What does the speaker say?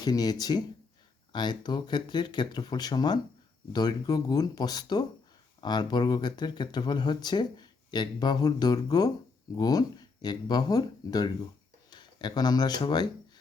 নিয়েছি আয়তক্ষেত্রের ক্ষেত্রফল সমান দৈর্ঘ্য গুণ প্রস্থ, আর বর্গক্ষেত্রের ক্ষেত্রফল হচ্ছে এক বাহুর দৈর্ঘ্য গুণ এক বাহুর দৈর্ঘ্য। এখন আমরা সবাই